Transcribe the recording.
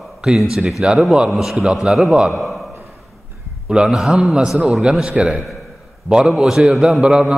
Qiyinchiliklari bor, mushkulotlari bor. Ularni hammasini o'rganish kerak. Borib o'sha yerdan biror.